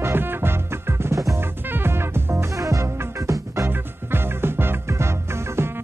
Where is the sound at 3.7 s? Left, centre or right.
Right.